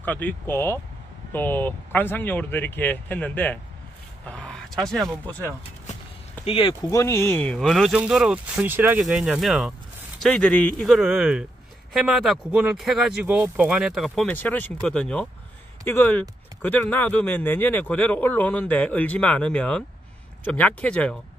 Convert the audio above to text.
효과도 있고 또 관상용으로도 이렇게 했는데, 자세히 한번 보세요. 이게 구근이 어느 정도로 튼실하게 되었냐면, 저희들이 이거를 해마다 구근을 캐가지고 보관했다가 봄에 새로 심거든요. 이걸 그대로 놔두면 내년에 그대로 올라오는데 얼지만 않으면 좀 약해져요.